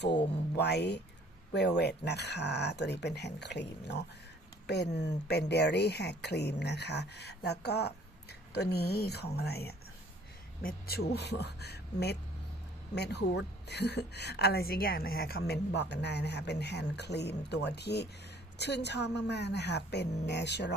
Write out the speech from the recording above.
Foam White Velvet นะคะตัวนี้เป็น hand cream เนาะ เป็น Daily Hair Cream นะคะแล้วก็ ตัวนี้ของอะไรอะ เม็ดชู เม็ด เม็ดฮูด อะไรสักอย่างนะคะ คอมเมนต์บอกกันได้นะคะ เป็น hand cream ตัวที่ ชื่นชอบมาก ๆ นะคะ เป็น natural.